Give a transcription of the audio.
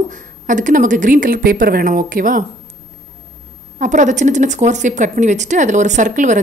அதுக்கு நமக்கு green colour paper வேணும், ஓகேவா? அப்புறம் அதை சின்ன சின்ன square shape cut பண்ணி வச்சுட்டு அதில் ஒரு சர்க்கிள்.